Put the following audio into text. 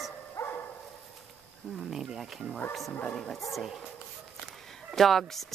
Oh, maybe I can work somebody. Let's see. Dogs.